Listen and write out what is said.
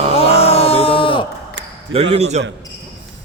아, 메이드합니다. 연륜이죠.